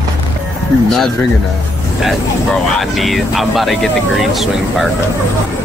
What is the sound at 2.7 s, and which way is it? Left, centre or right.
Speech, centre.